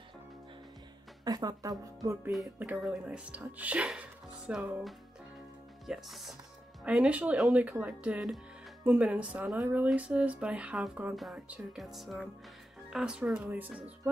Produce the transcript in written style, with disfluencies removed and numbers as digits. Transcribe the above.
I thought that would be like a really nice touch. So yes. I initially only collected Moonbin and Sana releases, but I have gone back to get some Astro releases as well.